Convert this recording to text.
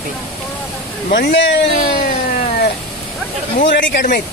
ಮೊನ್ನೆ 3 ಅಡಿ ಕಡಿಮೆ ಇತ್ತು.